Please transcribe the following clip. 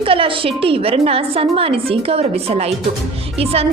ಕಲಾ ಶೆಟ್ಟಿ ಇವರನ್ನ ಸನ್ಮಾನಿಸಿ ಗೌರವಿಸಲಾಯಿತು. ಈ.